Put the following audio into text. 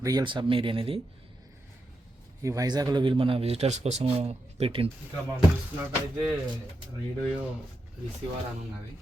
Real submarine ఇది. ఈ వైజాగ్లో వీళ్ళు మన విజిటర్స్ కోసం పెట్టింది. ఇక్కడ మనం చూసుకున్నట్టయితే రేడియో రిసీవర్ అని ఉన్నది.